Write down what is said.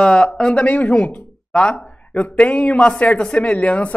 Anda meio junto, tá? Eu tenho uma certa semelhança.